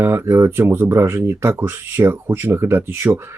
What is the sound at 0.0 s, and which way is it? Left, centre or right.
Speech, right.